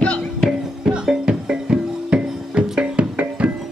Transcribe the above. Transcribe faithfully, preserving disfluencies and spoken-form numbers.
(no speech)